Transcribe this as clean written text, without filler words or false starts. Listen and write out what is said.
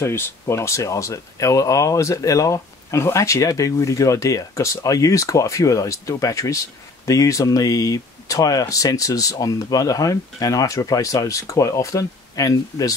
Well, not CRs, LR, is it LR? And I thought, actually, that'd be a really good idea, because I use quite a few of those little batteries. They're used on the tyre sensors on the motorhome, and I have to replace those quite often. And there's